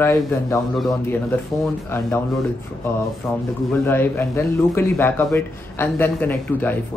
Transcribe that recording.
Drive, then download on the another phone and download it from the Google Drive, and then locally backup it and then connect to the iPhone.